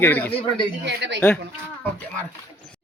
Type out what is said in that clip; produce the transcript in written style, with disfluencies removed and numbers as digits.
നീ front. Okay, മാറ്.